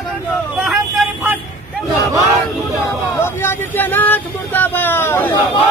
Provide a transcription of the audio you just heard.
योगी आदित्यनाथ मुर्दाबाद।